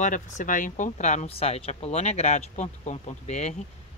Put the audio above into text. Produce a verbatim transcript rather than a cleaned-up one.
Agora você vai encontrar no site apoloniagrade ponto com ponto b r.